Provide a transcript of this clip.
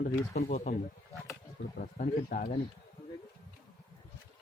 తీసుకొని పోతాము. ఇప్పుడు ప్రస్తుతానికి తాగని.